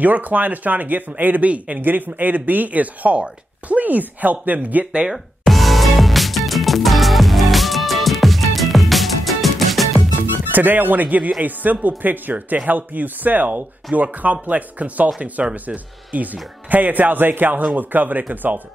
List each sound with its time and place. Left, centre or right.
0.0 s speech: right
1.8 s speech: right
5.4 s music: centre
10.5 s speech: right